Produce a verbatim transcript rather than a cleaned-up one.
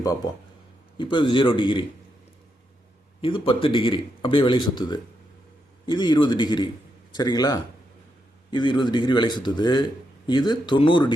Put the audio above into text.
பார்ப்போம். இப்போ இது ஜீரோ டிகிரி, இது பத்து டிகிரி அப்படியே வெளியே சுற்றுது. இது இருபது டிகிரி, சரிங்களா? இது இருபது டிகிரி வெளியே சுற்றுது. இது தொண்ணூறு.